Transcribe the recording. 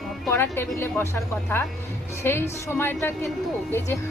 পড়ার টেবিলে বসার কথা, সেই সময়টা কিন্তু এই যে